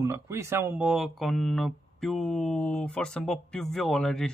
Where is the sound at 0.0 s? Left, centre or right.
Centre.